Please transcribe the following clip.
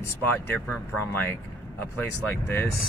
Spot different from like a place like this.